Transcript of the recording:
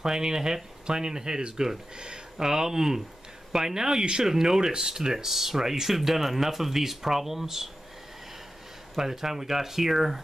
Planning ahead? Planning ahead is good. By now you should have noticed this, right? You should have done enough of these problems by the time we got here.